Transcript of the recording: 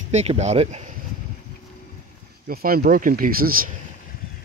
Think about it, you'll find broken pieces.